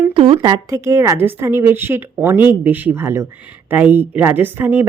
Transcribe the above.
কিন্তু তার থেকে রাজস্থানি বেডশিট অনেক বেশি ভালো। তাই রাজস্থানি।